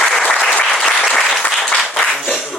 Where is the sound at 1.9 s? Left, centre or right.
Centre.